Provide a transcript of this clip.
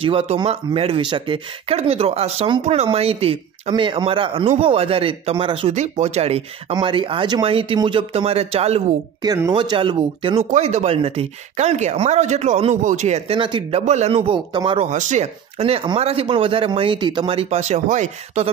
જીવાતોમાં મેળવી શકે. ખેડૂત મિત્રો, આ સંપૂર્ણ માહિતી અમે અમારા અનુભવ આધારિત તમારા સુધી પહોંચાડી. અમારી આ જ માહિતી મુજબ તમારે ચાલવું કે ન ચાલવું તેનું કોઈ દબાણ નથી, કારણ કે અમારો જેટલો અનુભવ છે તેનાથી ડબલ અનુભવ તમારો હશે અને અમારાથી પણ વધારે માહિતી તમારી પાસે હોય તો.